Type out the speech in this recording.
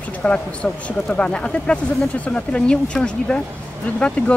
Przedszkolaków są przygotowane, a te prace zewnętrzne są na tyle nieuciążliwe, że 2 tygodnie.